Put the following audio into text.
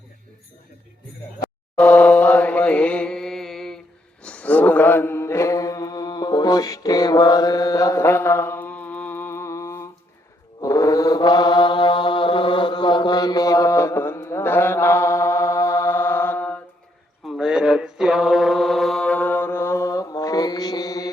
सुगन्धिं पुष्टिवर्धनम् उर्वारुकमिव बन्धनात् मृत्योर्मुक्षीय।